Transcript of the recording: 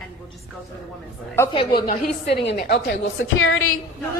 And we'll just go through the women's side. Okay, well, no, he's sitting in there. Okay, well, security.